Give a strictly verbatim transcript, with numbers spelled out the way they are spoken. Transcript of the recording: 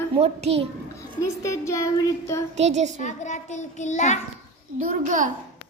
मोठी. निस्तेज, जैवृत्त. तेजस्वी. सागरातील किल्ला. दुर्ग.